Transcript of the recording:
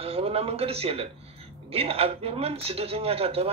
መንገድስ የለን። ግን ኣብ ጀርመን ስደተኛታት።